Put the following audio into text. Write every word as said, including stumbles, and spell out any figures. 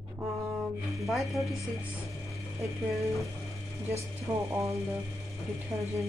Um, by thirty-six it will just throw all the detergent.